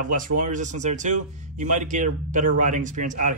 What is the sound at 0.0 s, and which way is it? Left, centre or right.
Speech, right.